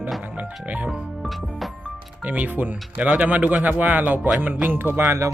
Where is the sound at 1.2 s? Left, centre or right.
Centre.